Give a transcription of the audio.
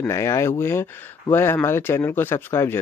नए आए हुए हैं वह हमारे चैनल को सब्सक्राइब।